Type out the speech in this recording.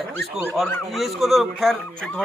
इसको, और ये इसको तो खैर।